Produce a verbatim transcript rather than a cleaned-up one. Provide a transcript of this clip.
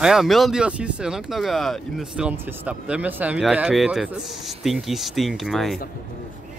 Ah ja, Milan die was gisteren ook nog uh, in de strand gestapt, hè, met zijn witte Ja, ik weet het. Stinky stink, mij.